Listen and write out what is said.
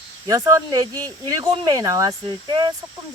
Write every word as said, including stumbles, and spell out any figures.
여섯 내지 일곱 매 나왔을 때 솎음.